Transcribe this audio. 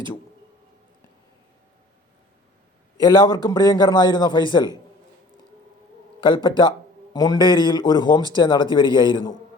എല്ലാവർക്കും പ്രിയങ്കരനായിരുന്ന ഫൈസൽ കൽപ്പറ്റ മുണ്ടേരിയിൽ ഒരു home stay നടത്തി വരികയായിരുന്നു.